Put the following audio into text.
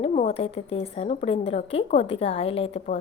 మూత అయితే తీసాను. ఇప్పుడు ఇందులోకి కొద్దిగా ఆయిల్ అయితే.